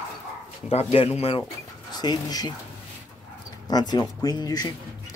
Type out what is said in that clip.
Gabbia numero 16, anzi no, 15.